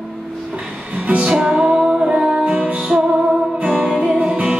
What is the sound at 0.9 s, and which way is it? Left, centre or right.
Music, right.